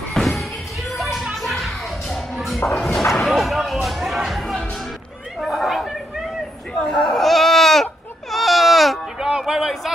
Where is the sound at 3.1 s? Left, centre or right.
Centre.